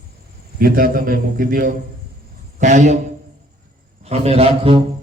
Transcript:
ગીતા તમે મૂકી દો, કાયમ સામે રાખો.